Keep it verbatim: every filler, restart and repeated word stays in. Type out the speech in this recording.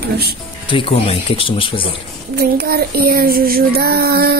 Tu e com a mãe, o que é que costumas fazer? Brincar e ajudar.